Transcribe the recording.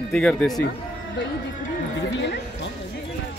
क्रांतिकर देसी।